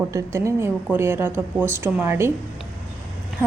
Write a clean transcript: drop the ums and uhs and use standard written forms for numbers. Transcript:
ಕೊಟ್ಟಿರ್ತೀನಿ, ನೀವು ಕೊರಿಯರ್ ಅಥವಾ ಪೋಸ್ಟು ಮಾಡಿ.